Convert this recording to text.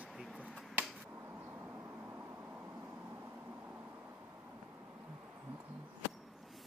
Ikot.